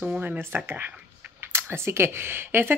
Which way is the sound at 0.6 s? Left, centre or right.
Right.